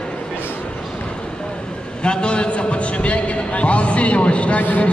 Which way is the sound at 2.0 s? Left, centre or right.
Left.